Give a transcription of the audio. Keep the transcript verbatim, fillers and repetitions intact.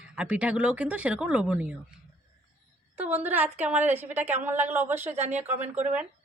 আর পিঠাগুলোও কিন্তু সেরকম লোভনীয়। তো বন্ধুরা, আজকে আমার রেসিপিটা কেমন লাগলো অবশ্যই জানিয়ে কমেন্ট করবেন।